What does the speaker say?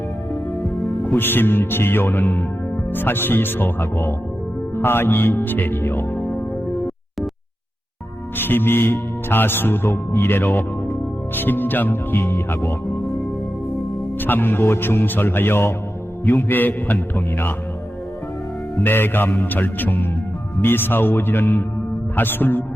구심지요는 사시서하고 하이제리요. 침이 자수독 이래로 침잠기하고 참고 중설하여 융회관통이나 내감절충 미사오지는 다술.